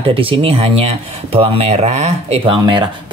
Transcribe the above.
Ada di sini hanya bawang merah.